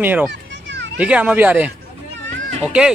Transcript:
यहीं रहो, ठीक है, हम अभी आ रहे हैं। ओके।